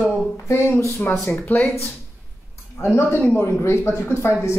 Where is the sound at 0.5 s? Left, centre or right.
Left.